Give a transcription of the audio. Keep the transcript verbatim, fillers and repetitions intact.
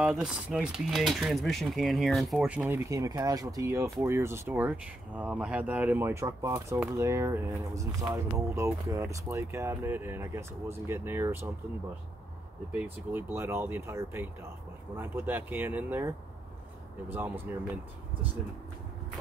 Uh, this nice B A transmission can here unfortunately became a casualty of four years of storage. Um, I had that in my truck box over there, and it was inside of an old oak uh, display cabinet, and I guess it wasn't getting air or something, but it basically bled all the entire paint off. But when I put that can in there, it was almost near mint. Just in.